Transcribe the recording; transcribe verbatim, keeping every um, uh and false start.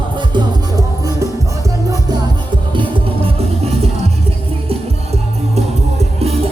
ไม่ยอมยอมเอากันยกใหญ่